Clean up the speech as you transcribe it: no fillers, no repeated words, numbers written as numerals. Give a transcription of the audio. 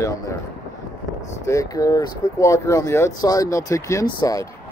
Down there. Stickers, quick walk around the outside, and I'll take you inside.